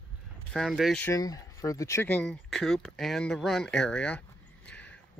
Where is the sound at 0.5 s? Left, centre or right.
Centre.